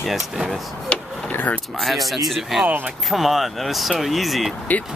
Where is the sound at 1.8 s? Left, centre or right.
Centre.